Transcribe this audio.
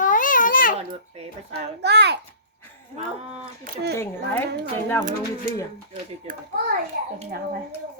รอดเปภาษา เก่งไรเก่งแล้วน้องบิวตี้อ่ะ เจอเจอ เป็นหยังไง